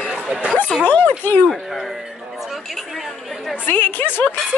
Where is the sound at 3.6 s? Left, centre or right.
Left.